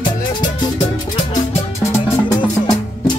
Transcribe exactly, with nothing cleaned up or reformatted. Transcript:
Molestia porque peligroso.